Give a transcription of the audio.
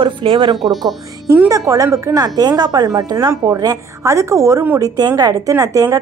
ஒரு ஃப்ளேவரும் கொடுக்கும். இந்த குழம்புக்கு நான் தேங்காய் பால் மட்டும்தான் போடுறேன். அதுக்கு ஒரு மூடி தேங்காய் எடுத்து நான் தேங்காய்